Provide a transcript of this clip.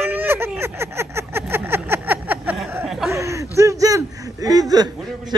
Jen, itu.